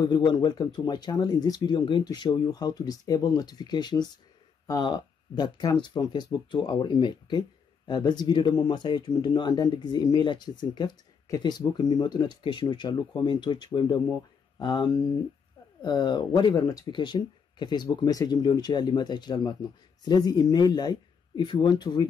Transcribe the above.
Everyone, welcome to my channel. In this video, I'm going to show you how to disable notifications that comes from Facebook to our email. Okay? በዚህ ቪዲዮ ደግሞ ማሳያችሁ ምንድነው፣ አንዳንድ ጊዜ ኢሜይላችን ስንከፍት ከፌስቡክ የሚመጡ notification ኖች አሉ፣ comment ኦች ወይም ደግሞ whatever notification ከፌስቡክ message ም ሊሆን ይችላል፣ ሊመጣ ይችላል ማለት ነው። ስለዚህ ኢሜይል ላይ if you want to read